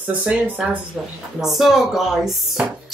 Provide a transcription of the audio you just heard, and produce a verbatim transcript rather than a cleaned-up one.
It's the same size as my no. So guys.